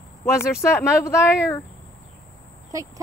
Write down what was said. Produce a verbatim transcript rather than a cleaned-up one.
Was there something over there? Take,